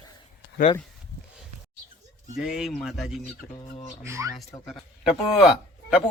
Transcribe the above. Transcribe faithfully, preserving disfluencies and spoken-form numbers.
Ready. જય માતાજી મિત્રો, અમે નાસ્તો કરા. ટપુ ટપુ.